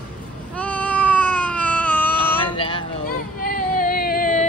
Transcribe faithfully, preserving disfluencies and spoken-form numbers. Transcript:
Hello.